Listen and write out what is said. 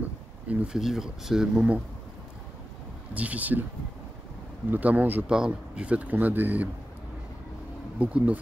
Il nous fait vivre ces moments difficiles. Notamment, je parle du fait qu'on a beaucoup de nos